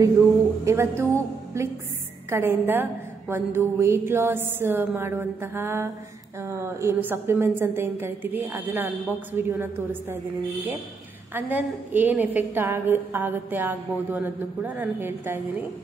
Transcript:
ಎಲ್ರಿಗೂ ಇವತ್ತು ಪ್ಲಿಕ್ಸ್ ಕಡೆಯಿಂದ ಒಂದು ವೆಯ್ಟ್ ಲಾಸ್ ಮಾಡುವಂತಹ ಏನು ಸಪ್ಲಿಮೆಂಟ್ಸ್ ಅಂತ ಏನು ಕರಿತೀವಿ ಅದನ್ನು ಅನ್ಬಾಕ್ಸ್ ವಿಡಿಯೋನ ತೋರಿಸ್ತಾ ಇದ್ದೀನಿ ನಿಮಗೆ. ಆ್ಯಂಡ್ then ಏನು ಎಫೆಕ್ಟ್ ಆಗುತ್ತೆ ಆಗ್ಬೋದು ಅನ್ನೋದನ್ನು ಕೂಡ ನಾನು ಹೇಳ್ತಾ ಇದ್ದೀನಿ.